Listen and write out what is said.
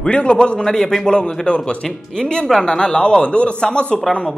வீடியோக்குள்ள போறதுக்கு முன்னாடி எப்பயும் போல உங்ககிட்ட ஒரு கொஸ்டின். இந்தியன் பிராண்டான லாவா வந்து ஒரு செம சூப்பரான மொபைல்.